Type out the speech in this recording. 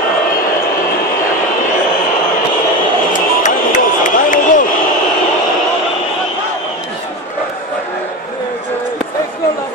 Dajmo gol, dajmo gol!